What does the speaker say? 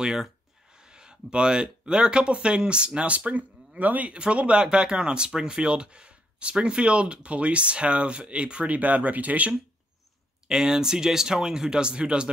But there are a couple things now. For a little background on Springfield. Springfield police have a pretty bad reputation, and CJ's Towing, who does their